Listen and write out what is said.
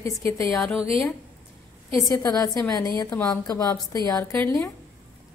इसकी तैयार हो गई है। इसी तरह से मैंने ये तमाम कबाब्स तैयार कर लिए।